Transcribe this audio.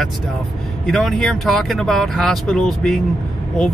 Stuff. You don't hear them talking about hospitals being